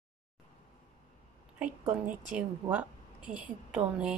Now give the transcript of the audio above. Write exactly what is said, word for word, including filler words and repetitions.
はい、こんにちは。えーっとね。